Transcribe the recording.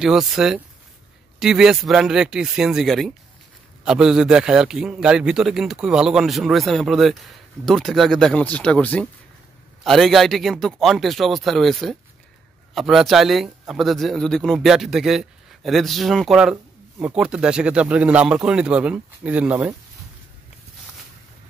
এটি হচ্ছে টিভিএস ব্র্যান্ডের একটি সিএনজি গাড়ি। আপনাদের যদি দেখায় আর কি, গাড়ির ভিতরে কিন্তু খুবই ভালো কন্ডিশন রয়েছে। আমি আপনাদের দূর থেকে আগে দেখানোর চেষ্টা করছি। আর এই গাড়িটি কিন্তু অন টেস্ট অবস্থায় রয়েছে। আপনারা চাইলে আপনাদের যদি কোনো ব্যাটারি থেকে রেজিস্ট্রেশন করতে দেয়, সেক্ষেত্রে আপনারা কিন্তু নাম্বার করে নিতে পারবেন নিজের নামে।